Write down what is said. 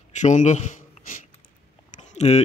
Şu anda.